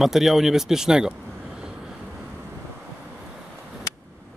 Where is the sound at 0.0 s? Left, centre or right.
Centre.